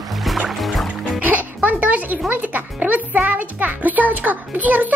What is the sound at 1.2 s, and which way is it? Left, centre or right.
Music, right.